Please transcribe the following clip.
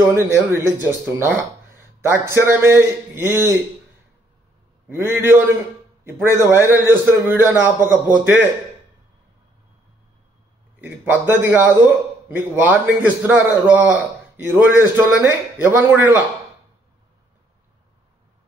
వీడియోని నేను రిలీజ్ చేస్తున్నా. తక్షణమే ఈ వీడియోని ఇప్పుడైతే వైరల్ చేస్తున్న వీడియోని ఆపకపోతే ఇది పద్ధతి కాదు. మీకు వార్నింగ్ ఇస్తున్నా. ఈ రోల్ చేసేటోళ్ళని ఎవరిని కూడా ఇడవా.